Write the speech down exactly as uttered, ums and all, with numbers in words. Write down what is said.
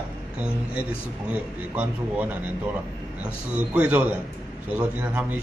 跟艾迪是朋友，也关注我两年多了，是贵州人，所以说今天他们一。